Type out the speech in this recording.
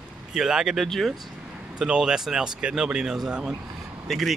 You like the juice? It's an old SNL skit. Nobody knows that one.